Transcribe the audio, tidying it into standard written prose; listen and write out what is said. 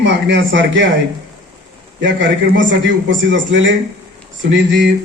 मागण्यासारखे आहेत. या कार्यक्रमासाठी उपस्थित असलेले सुनीलजी.